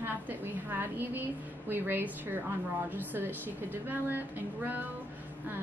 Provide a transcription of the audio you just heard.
Half that we had Evie, we raised her on raw just so that she could develop and grow.